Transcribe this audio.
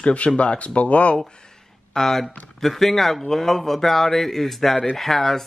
Description box below. The thing I love about it is that it has